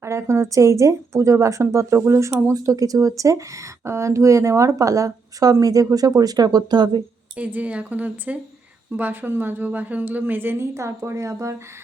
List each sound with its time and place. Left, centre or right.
0.0 s speech: right
7.3 s speech: right
10.8 s speech: right